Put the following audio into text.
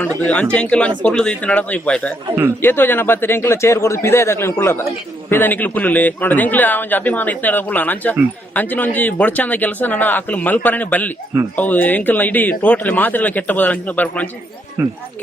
ಅಂಚೆ ಎಂಕಲ್ ಒಂಜಿ ಪೊರ್ಲು ರೀತಿ ನಡತ ಇಪ್ಪಾಯ್ತ. ಏತೋ ಜನ ಬತ್ತಾರೆ, ಎಂಕಲ ಚೇರ್ ಕೊಡ್ದು ಪಿದಾಯ್ದಾಕ್ಲೆ ಕುಲ್ಲದ ಪಿದ ನಿಕ್ಲು ಕುಲ್ಲುಲೆ ಮಾಡೋದು. ಎಂಕ್ಲೆ ಆ ಒಂಜಿ ಅಭಿಮಾನ ಇತ್ತ ಕುಲ್ಲ. ಅಂಚಿನ ಒಂಜಿ ಬೊಡ್ಚಂದ ಕೆಲಸ ನನ್ನ ಅಕ್ಲು ಮಲ್ಪರನೆ ಬಲ್ಲಿ. ಅವು ಎಂಕಲ್ನ ಇಡೀ ಟೋಟಲಿ ಮಾತ್ರೆಲ್ಲ ಕೆಟ್ಟ ಬೋದ ಅಂಚಿನ ಬರ್ಪುನ ಅಂಚಿ.